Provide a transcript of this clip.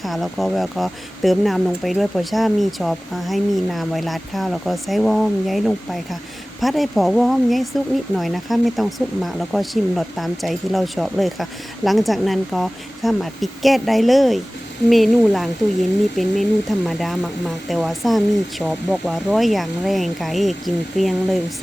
ค่ะแล้วก็แววก็เติมน้ำลงไปด้วยเพราะชามีชอบให้มีน้ำไว้ราดข้าวแล้วก็ใส่หัวหอมใหญ่ลงไปค่ะผัดให้พอหัวหอมใหญ่สุกนิดหน่อยนะคะ ไม่ต้องสุกมากแล้วก็ชิมรสตามใจที่เราชอบเลยค่ะ หลังจากนั้นก็สามารถปิดแก๊สได้เลย เมนูล้างตู้เย็นนี่เป็นเมนูธรรมดามากๆ แต่ว่าสามีชอบบอกว่าอร่อยอย่างแรงค่ะเอกินเกลี้ยงเลยอุต